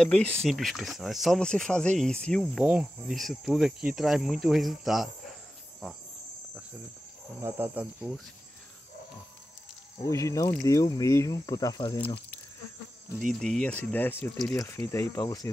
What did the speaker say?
É bem simples, pessoal. É só você fazer isso. E o bom disso tudo aqui traz muito resultado. Ó, tá sendo batata doce. Ó. Hoje não deu mesmo por estar fazendo de dia. Se desse, eu teria feito aí para vocês.